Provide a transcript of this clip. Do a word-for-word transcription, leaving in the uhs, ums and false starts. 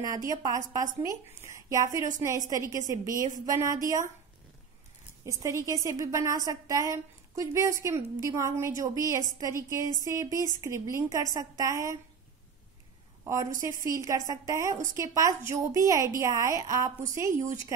बना दिया पास पास में, या फिर उसने इस तरीके से वेव बना दिया, इस तरीके से भी बना सकता है। कुछ भी उसके दिमाग में जो भी इस तरीके से भी स्क्रिबलिंग कर सकता है और उसे फील कर सकता है। उसके पास जो भी आइडिया आए आप उसे यूज कर।